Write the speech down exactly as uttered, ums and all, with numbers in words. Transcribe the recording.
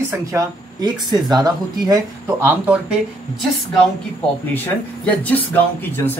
संख्या एक से ज्यादा होती है तो आमतौर पे जिस गांव की पॉपुलेशन या जिस गांव की जनसंख्या।